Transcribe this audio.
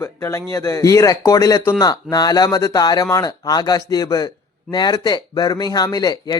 തിളങ്ങിയത്. ഈ റെക്കോർഡിലെത്തുന്ന നാലാമത് താരമാണ് ആകാശ് ദീപ്. നേരത്തെ ബെർമിംഗ്ഹാമിലെ.